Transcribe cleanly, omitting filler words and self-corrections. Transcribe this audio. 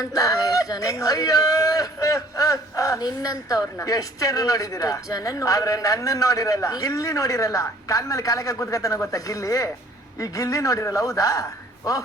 ಎಷ್ಟ್ ಜನ ಅಯ್ಯೋ. ನಿನ್ನಂತವ್ರನ್ನ ಎಷ್ಟ್ ಜನ ನೋಡಿದೀರಾ? ಜನ. ಆದ್ರೆ ನನ್ನ ನೋಡಿರಲ್ಲ, ಗಿಲ್ಲಿ ನೋಡಿರಲ್ಲ. ಕಾಲ್ ಮೇಲೆ ಕಾಲಕ್ಕೆ ಕೂತ್ಕತಾನ ಗೊತ್ತಾ ಗಿಲ್ಲಿ? ಈ ಗಿಲ್ಲಿ ನೋಡಿರಲ್ಲ, ಹೌದಾ? ಓ.